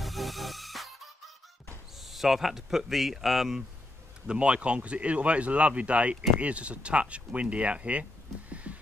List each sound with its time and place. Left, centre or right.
0.0 s music: centre
2.0 s speech: centre
4.3 s speech: right